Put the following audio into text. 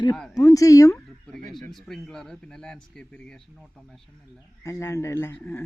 ഡ്രിപ്പും ചെയ്യും. Drip irrigation, sprinkler, പിന്നെ landscape irrigation, automation എല്ലാം. അല്ലാണ്ട് അല്ലേ?